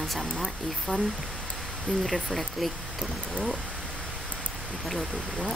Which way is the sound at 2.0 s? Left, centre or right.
Centre.